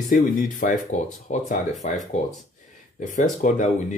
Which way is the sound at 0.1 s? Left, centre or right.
Left.